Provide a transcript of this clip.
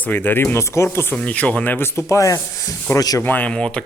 Вийде рівно з корпусом, нічого не виступає. Коротше, маємо отакий.